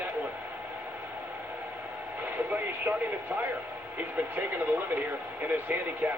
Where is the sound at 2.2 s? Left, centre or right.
Right.